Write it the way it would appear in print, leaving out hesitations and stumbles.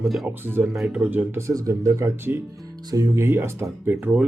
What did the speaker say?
Oxygen, nitrogen तसेच गंधकाची संयुगेही असतात. Petrol.